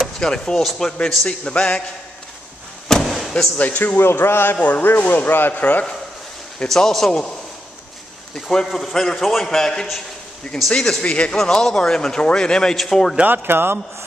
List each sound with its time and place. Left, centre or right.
0.2 s a man's voice: centre
1.2 s a man's voice: left
2.9 s slam: centre
3.5 s speech: left
4.1 s speech: left
4.6 s a man's voice: left
4.8 s speech: left
6.7 s a man's voice: centre
8.4 s a man's voice: centre; by 11.3 s left
11.3 s a man's voice: centre
13.2 s speech: right